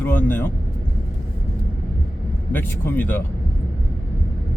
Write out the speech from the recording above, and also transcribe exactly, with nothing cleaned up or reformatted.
들어왔네요. 멕시코입니다.